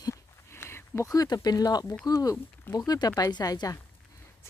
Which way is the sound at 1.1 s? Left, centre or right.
Left.